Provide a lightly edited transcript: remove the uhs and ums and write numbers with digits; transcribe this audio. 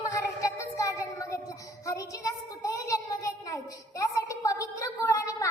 महाराष्ट्रातच का जन्म घेतला? हरीचे दास कुठेही जन्म घेत नाहीत. त्यासाठी पवित्र कुळ आणि.